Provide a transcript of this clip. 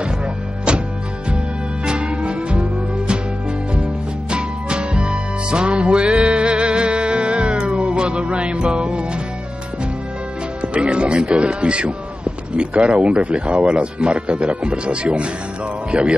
Somewhere over the rainbow. En el momento del juicio, mi cara aún reflejaba las marcas de la conversación que había.